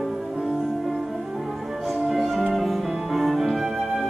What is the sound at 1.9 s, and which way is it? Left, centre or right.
Music, centre.